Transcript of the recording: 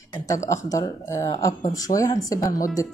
إنتاج أخضر أكبر شوية هنسيبها لمدة.